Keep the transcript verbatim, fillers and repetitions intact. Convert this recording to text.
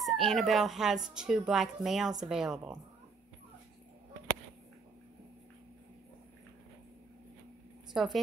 Annabelle has two black males available. So if